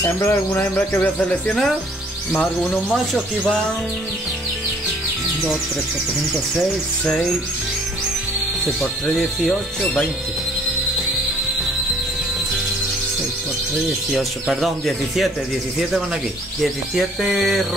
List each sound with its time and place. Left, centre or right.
0.0 s speech: left
1.0 s speech: centre
2.9 s speech: centre
14.1 s speech: centre
16.6 s speech: centre